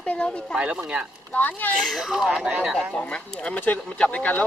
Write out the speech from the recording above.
ไปแล้วพี่ ไปแล้วมึงเนี่ย ร้อนไง ไปเนี่ย ลองไหมมาช่วยมาจับด้วยกันแล้ว